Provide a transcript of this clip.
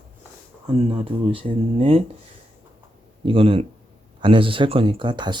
하나, 둘, 셋, 넷. 이거는 안에서 셀 거니까 5.